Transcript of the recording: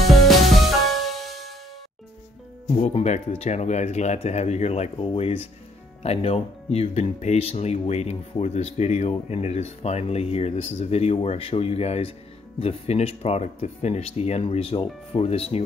Welcome back to the channel, guys. Glad to have you here like always. I know you've been patiently waiting for this video and it is finally here. This is a video where I show you guys the finished product, the end result for this new